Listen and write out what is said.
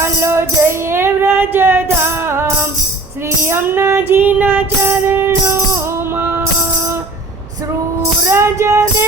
ચાલો જઈએ વ્રજધામ, શ્રી યમુનાજીના ચરણોમાં. સૂરજ.